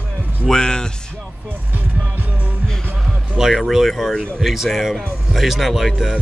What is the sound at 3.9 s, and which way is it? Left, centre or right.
Speech, centre.